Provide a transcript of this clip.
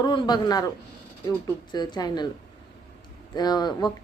करून बघणार यूट्यूबचं चॅनल.